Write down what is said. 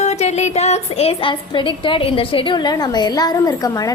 Telly Talks is as predicted. இந்த ஷெடியூலில் நம்ம எல்லாரும் இருக்க மன.